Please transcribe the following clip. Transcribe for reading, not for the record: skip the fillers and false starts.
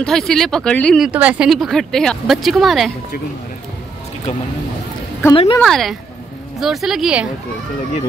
था इसीलिए पकड़ ली, नहीं तो वैसे नहीं पकड़ते। बच्चे को मारा है? बच्चे को मारा है, उसकी कमर में मारा है। कमर में मारा है? जोर से लगी है? बहुत जोर से लगी।